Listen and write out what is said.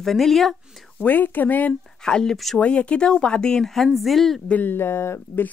الفانيليا، وكمان هقلب شوية كده، وبعدين هنزل.